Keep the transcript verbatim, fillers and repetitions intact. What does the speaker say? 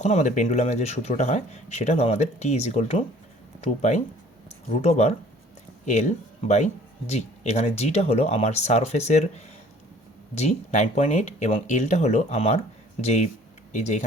আমাদের পেন্ডুলামের যে সূত্রটা হয় সেটা হলো আমাদের T is equal to two pi root over L by G। এখানে জিটা হলো আমার সারফেসের জি nine point eight এবং এলটা হলো আমার যেই এই যে এখানে।